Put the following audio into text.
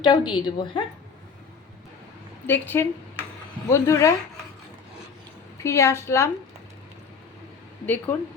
এটাও দিয়ে দেবো। হ্যাঁ, দেখছেন বন্ধুরা, ফিরে আসলাম। দেখুন।